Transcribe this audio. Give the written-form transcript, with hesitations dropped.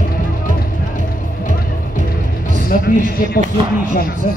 Snad ještě poslední šance.